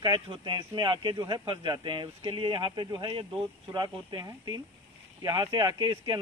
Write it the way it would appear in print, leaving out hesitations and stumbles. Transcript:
Catch होते हैं, इसमें आके जो है फंस जाते हैं। उसके लिए यहाँ पे जो है ये दो सुराख होते हैं, तीन, यहाँ से आके इसके।